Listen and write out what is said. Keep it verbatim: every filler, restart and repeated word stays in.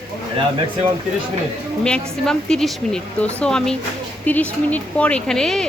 এটা ম্যাক্সিমাম তিরিশ minute. Maximum তিরিশ মিনিট। তো সো আমি তিরিশ মিনিট পর এখানে।